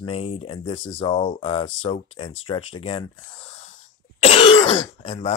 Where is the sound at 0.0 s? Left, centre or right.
Left.